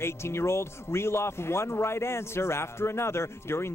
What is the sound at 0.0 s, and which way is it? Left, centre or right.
Speech, left.